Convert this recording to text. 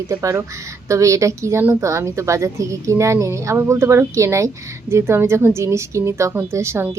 দিতে পারো। তবে এটা কি জানো তো, আমি তো বাজার থেকে কিনে আনিনি, আবার বলতে পারো কেনাই, যেহেতু আমি যখন জিনিস কিনি তখন তো এর সঙ্গে।